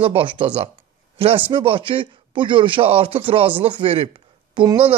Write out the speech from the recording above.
Baş tutacaq. Rəsmi Bakı bu görüşə artıq razılıq verib. Bundan